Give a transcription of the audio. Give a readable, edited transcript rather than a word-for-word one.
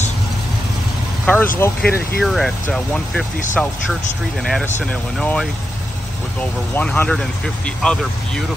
Car is located here at 150 South Church Street in Addison, Illinois, with over 150 other beautiful